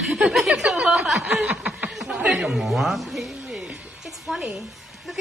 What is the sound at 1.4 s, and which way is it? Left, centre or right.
Snicker, centre.